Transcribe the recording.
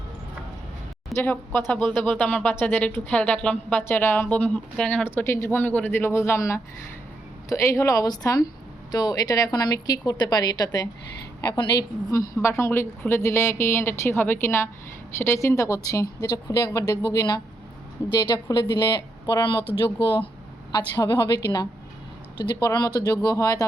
যাই হোক, কথা বলতে বলতে আমার বাচ্চাদের একটু খেয়াল রাখলাম। বাচ্চারা বমি কেন হঠাৎ করে বমি করে দিল, বুঝলাম না। তো এই হলো অবস্থান। তো এটার এখন আমি কি করতে পারি, এটাতে এখন এই বাটনগুলি খুলে দিলে কি এটা ঠিক হবে কি না সেটাই চিন্তা করছি, যেটা খুলে একবার দেখবো কি না, যে এটা খুলে দিলে পরার মতো যোগ্য আছে হবে কি না। যদি পরার মতো যোগ্য হয়।